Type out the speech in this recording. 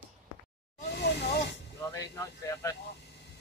No, I mean, nice bit of.